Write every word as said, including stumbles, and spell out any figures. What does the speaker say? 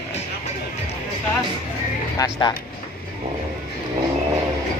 Taas ta.